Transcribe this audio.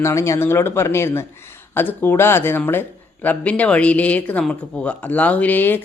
എന്നാണ് ഞാൻ നിങ്ങളോട് പറഞ്ഞിരുന്നത്. അത് കൂടാതെ നമ്മൾ റബ്ബിന്റെ വഴിയിലേക്ക് നമുക്ക് പോവുക, അള്ളാഹുവിലേക്ക്.